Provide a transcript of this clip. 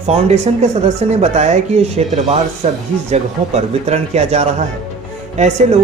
Foundation के सदस्य ने बताया कि ये क्षेत्रवार सभी जगहों पर वितरण किया जा रहा है। ऐसे लोगों।